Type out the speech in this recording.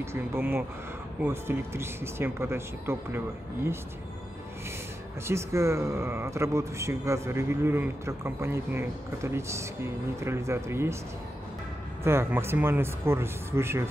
БМО ОС электрических систем подачи топлива есть. Очистка отработавших газа, регулируемый трехкомпонентный каталитический нейтрализатор есть. Так, максимальная скорость свыше.